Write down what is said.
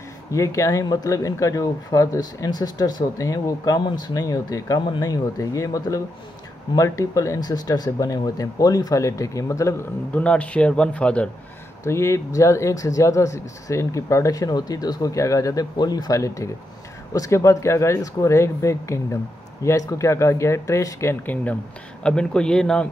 ये क्या है, मतलब इनका जो फादर एंसेस्टर्स होते हैं वो कॉमन्स नहीं होते, कॉमन नहीं होते, ये मतलब मल्टीपल एंसेस्टर से बने होते हैं। पॉलीफाइलेटिक है मतलब do not share one father, तो ये ज़्यादा एक से ज़्यादा से इनकी प्रोडक्शन होती है, तो उसको क्या कहा जाता है, पॉलीफाइलेटिक। उसके बाद क्या कहा जाता है इसको rag bag kingdom, या इसको क्या कहा गया है, trash can kingdom. अब इनको ये नाम।